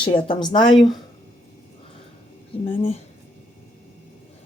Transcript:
Я там знаю. З мене.